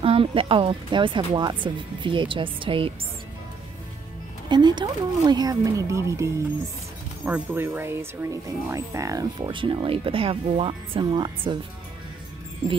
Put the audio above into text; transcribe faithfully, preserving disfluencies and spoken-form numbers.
Um, they, oh, they always have lots of V H S tapes. And they don't normally have many D V Ds or Blu-rays or anything like that, unfortunately. But they have lots and lots of V